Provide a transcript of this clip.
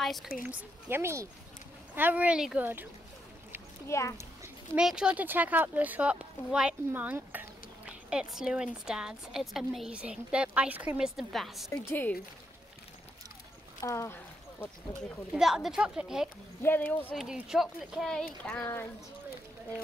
Ice creams. Yummy. They're really good. Yeah. Make sure to check out the shop White Monk. It's Lewin's dad's. It's amazing. The ice cream is the best. I do. What's it called again? The chocolate cake. Yeah, they also do chocolate cake and they